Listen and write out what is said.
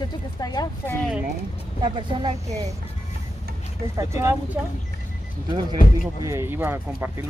Muchacho que está allá fue la persona que despachó a mucho. Entonces el gerente dijo que iba a compartir.